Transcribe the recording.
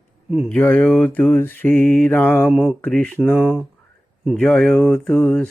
জয়তু Sri Ramakrishna, জয়তু।